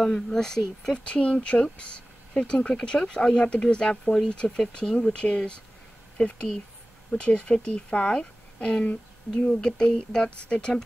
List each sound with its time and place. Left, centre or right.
0.0 s speech: centre
0.9 s speech: left